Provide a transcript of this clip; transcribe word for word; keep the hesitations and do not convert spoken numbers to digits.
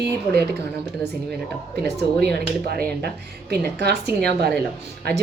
അടിപൊളിയായിട്ട് കാണാൻ പറ്റുന്ന സിനിമയാണ് കേട്ടോ. പിന്നെ സ്റ്റോറി ആണെങ്കിൽ പറയണ്ട. പിന്നെ കാസ്റ്റിംഗ് ഞാൻ പറയല്ലോ, അജു.